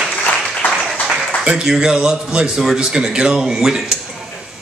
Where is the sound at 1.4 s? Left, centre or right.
Centre.